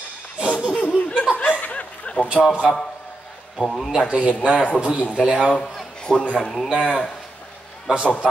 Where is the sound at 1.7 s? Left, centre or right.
Left.